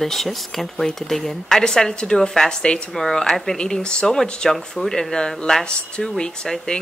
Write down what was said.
Delicious, can't wait to dig in. I decided to do a fast day tomorrow. I've been eating so much junk food in the last 2 weeks, I think.